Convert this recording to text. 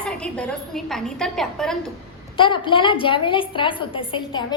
त्यासाठी दररोज तुम्ही पाणी तर प्या, परंतु तर आपल्याला ज्या वेळेस त्रास होत असेल त्यावेळेस.